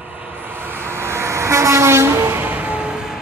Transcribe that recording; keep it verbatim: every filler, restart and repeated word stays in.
(no speech)